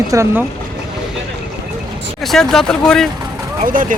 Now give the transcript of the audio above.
मित्रांनो, कशा आहेत जाताल पोरी? अवधात.